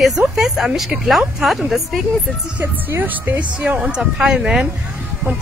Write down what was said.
Der so fest an mich geglaubt hat und deswegen sitze ich jetzt hier, stehe ich hier unter Palmen und